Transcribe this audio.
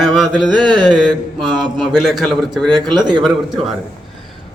న్యాయవాదులదే, విలేకరుల వృత్తి విలేకరులది, ఎవరి వృత్తి వారిది.